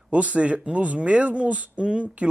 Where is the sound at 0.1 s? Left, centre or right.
Right.